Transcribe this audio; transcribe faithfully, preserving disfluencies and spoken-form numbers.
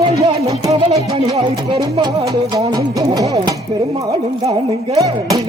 பவளக்கனியாய் பெருமாளு தானுங்க, பெருமாளும் தானுங்க.